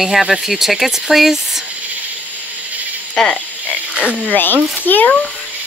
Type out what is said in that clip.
We have a few tickets, please? Thank you.